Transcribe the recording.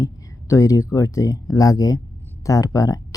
তৈরি করতে লাগে। তারপর।